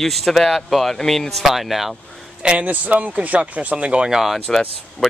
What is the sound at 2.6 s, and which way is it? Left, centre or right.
Speech, right.